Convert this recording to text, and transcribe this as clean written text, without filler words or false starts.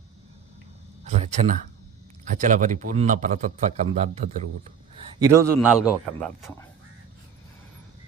రచన అచల పరిపూర్ణ పరతత్వ కందార్థ దరువులు. ఈరోజు నాలుగవ కందార్థం.